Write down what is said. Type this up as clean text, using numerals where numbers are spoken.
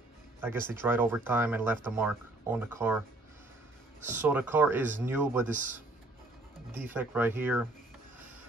I guess they dried over time and left a mark on the car. So the car is new, but this defect right here.